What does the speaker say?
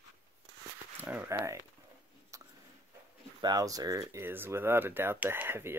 Alright. Bowser is without a doubt the heaviest.